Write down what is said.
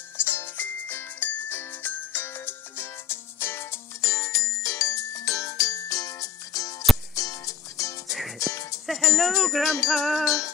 Say hello, Grandpa.